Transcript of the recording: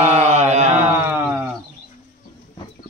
Ya.